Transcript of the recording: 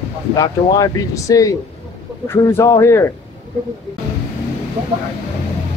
Dr. Wine, BGC, crew's all here.